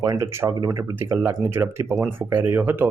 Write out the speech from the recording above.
6 kilometre પ્રતિ કલાકની ઝડપથી પવન ફૂંકાઈ રહ્યો હતો.